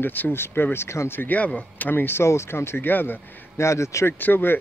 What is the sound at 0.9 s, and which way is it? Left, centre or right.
Speech, left.